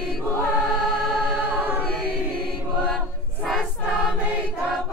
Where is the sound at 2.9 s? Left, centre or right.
Centre.